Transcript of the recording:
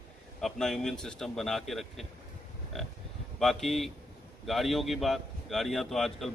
अपना immune system बना के रखें। बाकी गाड़ियों की बात, गाड़ियाँ तो आजकल।